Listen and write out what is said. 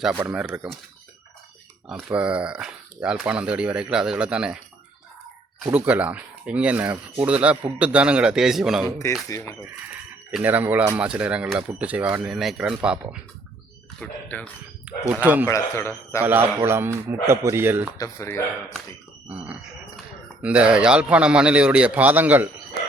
சாப்பாடு மாதிரி இருக்கும். அப்போ யாழ்ப்பாணம் தேடி வரைக்கும் அதுகளை தானே கொடுக்கலாம். இங்கே என்ன கூடுதலாக புட்டு தானுங்கடா தேசிய உணவு. தேசிய உணவு. இந்நேரம் போல் அம்மா சில நேரங்களில் புட்டு செய்வாங்கன்னு நினைக்கிறேன்னு பார்ப்போம். புட்டு, புட்டும் பழத்தோட பலாப்பழம், முட்டை பொரியல். முட்டை பொரியல். இந்த யாழ்ப்பாண மண்ணில் இவருடைய பாதங்கள்.